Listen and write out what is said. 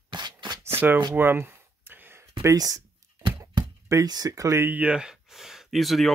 So basically, these are the